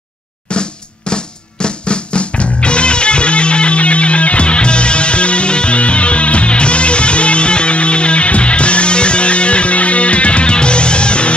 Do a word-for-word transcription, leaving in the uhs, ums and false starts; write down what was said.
(no speech)